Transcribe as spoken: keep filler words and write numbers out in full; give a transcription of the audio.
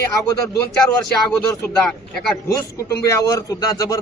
अगोदर दोन चार वर्ष अगोदर सुद्धा एका ढूस कुटुंबियावर सुद्धा जबरदस्त.